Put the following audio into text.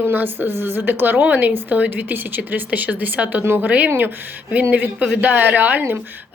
У нас задекларований, він становить 2361 гривню. Він не відповідає реальним.